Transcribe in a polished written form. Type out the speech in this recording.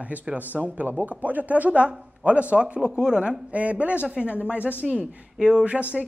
A respiração pela boca pode até ajudar. Olha só que loucura, né? Beleza, Fernando, mas assim, eu já sei.